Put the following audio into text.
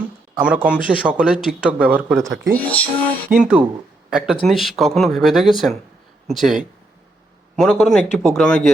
আমরা কম বেশি সকলেই টিকটক ব্যবহার করে থাকি, কিন্তু একটা জিনিস কখনো ভেবে দেখেছেন যে মনে করুন একটি প্রোগ্রামে।